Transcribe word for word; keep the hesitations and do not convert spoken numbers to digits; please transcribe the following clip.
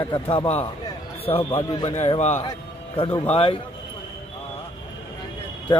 કથામાં સહભાગી બન્યા એવા કનુભાઈ.